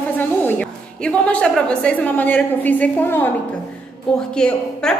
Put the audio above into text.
Fazendo unha. E vou mostrar pra vocês uma maneira que eu fiz econômica, porque pra